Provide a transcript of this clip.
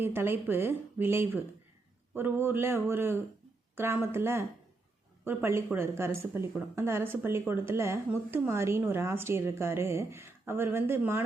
தலைப்பு விளைவு. ஒரு ஊரில், ஒரு கிராமத்தில் ஒரு பள்ளிக்கூடம் இருக்குது, அரசு பள்ளிக்கூடம். அந்த அரசு பள்ளிக்கூடத்தில் முத்துமாரின்னு ஒரு ஆசிரியர் இருக்கார். அவர் வந்து